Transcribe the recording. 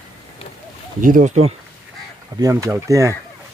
जी दोस्तों, अभी हम चलते हैं।